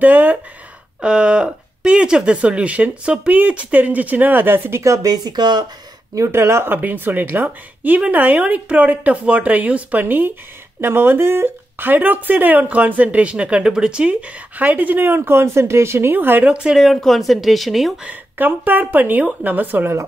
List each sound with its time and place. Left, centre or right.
0.0 s speech: right
1.0 s speech: centre; by 5.1 s right
5.1 s speech: right
6.1 s speech: right
16.4 s a woman's voice: centre
16.7 s speech: centre
18.0 s speech: right